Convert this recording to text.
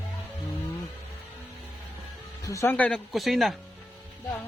So, saan kayo nagkusina? Doon.